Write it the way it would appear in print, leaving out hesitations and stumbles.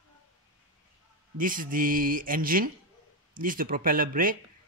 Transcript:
This is the engine. This is the propeller blade.